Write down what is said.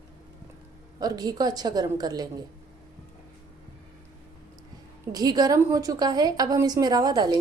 और घी को अच्छा गर्म कर लेंगे। घी गर्म हो चुका है। अब हम इसमें रवा डालेंगे।